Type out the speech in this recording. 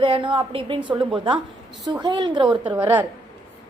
வேணும் அப்படி இப்படின்னு சொல்லும்போது தான் சுஹைல்ங்கிற ஒருத்தர் வர்றார்.